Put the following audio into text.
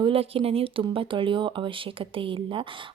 ಅವಲಕ್ಕಿನ ನೀವು ತುಂಬ ತೊಳೆಯೋ ಅವಶ್ಯಕತೆ ಇಲ್ಲ.